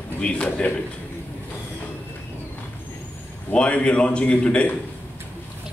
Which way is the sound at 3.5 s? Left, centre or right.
Centre.